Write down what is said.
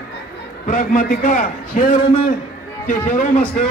Πραγματικά χαίρομαι και χαιρόμαστε.